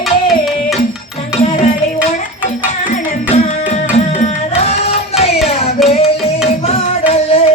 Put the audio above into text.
தங்கரளி உனக்கு தானம்மா. வேலி மாடலே.